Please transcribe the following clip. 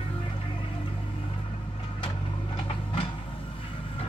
(no speech)